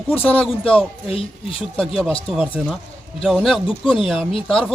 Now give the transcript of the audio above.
কুকুর ছানা গুনতাও এই ইস্যুত থাকিয়া বাঁচতে পারছে না। এটা অনেক দুঃখ নিয়ে আমি তারপর।